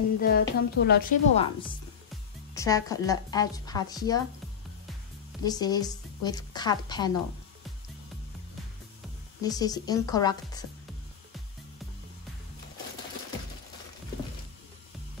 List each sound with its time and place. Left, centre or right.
0.2 s a woman's voice: left
1.4 s a woman's voice: centre
5.4 s a woman's voice: centre
9.4 s a woman's voice: centre